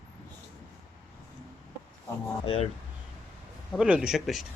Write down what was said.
Tamam. Ayarlı. Ha böyle düşecek de işte.